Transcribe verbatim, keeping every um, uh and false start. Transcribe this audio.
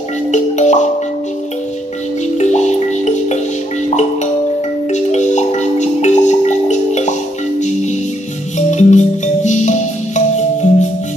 (no speech)